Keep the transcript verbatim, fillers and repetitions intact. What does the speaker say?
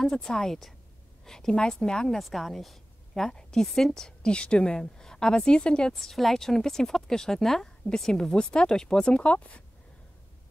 Zeit. Die meisten merken das gar nicht. Ja, die sind die Stimme. Aber Sie sind jetzt vielleicht schon ein bisschen fortgeschrittener, ein bisschen bewusster durch Boss im Kopf.